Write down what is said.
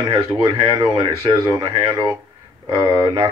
It has the wood handle, and it says on the handle, not